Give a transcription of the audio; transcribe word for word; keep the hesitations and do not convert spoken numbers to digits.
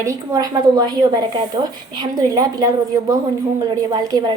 அலைக்கும் வரஹ்மத்துல்லாஹி வபரகாத்தோ. அல்ஹம்துலில்லாஹ், பிலால் ரலியல்லாஹு அன்ஹு உங்களுடைய வாழ்க்கை.